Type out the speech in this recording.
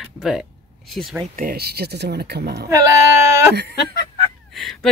But she's right there. She just doesn't want to come out. Hello. But